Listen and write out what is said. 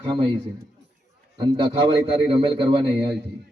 ડખામાં છે અને ડખાવાળી તારી રમેલ કરવા નહીં હાલતી.